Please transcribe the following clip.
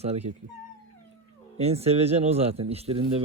Hareketli. En sevecen o zaten. İşlerinde.